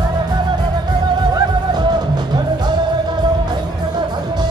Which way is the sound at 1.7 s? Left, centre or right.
Right.